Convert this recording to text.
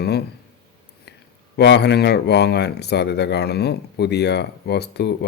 വാഹനങ്ങൾ വാങ്ങാൻ സാധ്യത കാണുന്നു. പുതിയ വസ്തു.